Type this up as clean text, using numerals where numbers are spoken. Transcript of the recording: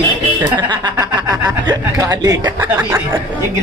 खाली। ये।